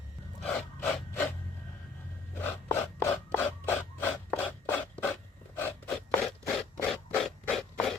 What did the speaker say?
(no speech)